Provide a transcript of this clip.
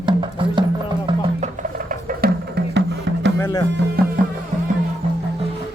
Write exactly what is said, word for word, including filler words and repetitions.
Ravishankar ಅವರಪ್ಪ M L A.